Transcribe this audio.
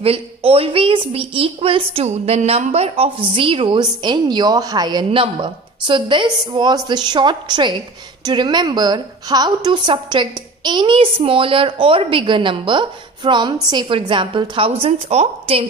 Will always be equals to the number of zeros in your higher number. So this was the short trick to remember how to subtract any smaller or bigger number from, say for example, thousands or ten.